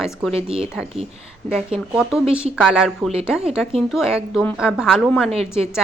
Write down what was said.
করে দিয়ে থাকি। দেখেন কত বেশি কালারফুল এটা। এটা কিন্তু একদম ভালো মানের যে।